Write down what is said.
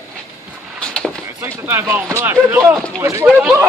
Je sais que t'es un bon gars à.